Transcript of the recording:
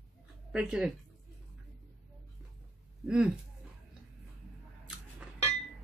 Fried chicken.